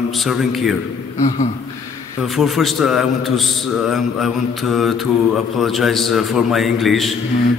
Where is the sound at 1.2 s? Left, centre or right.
Left.